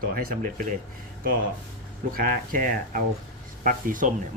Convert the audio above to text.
ต่อให้สำเร็จไปเลย ก็ลูกค้าแค่เอาปลั๊กสีส้มเนี่ย